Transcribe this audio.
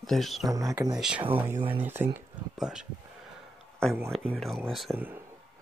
I'm not going to show you anything, but I want you to listen.